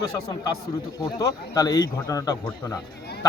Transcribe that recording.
প্রশাসন কাজ শুরু করতো, তাহলে এই ঘটনাটা ঘটতো না।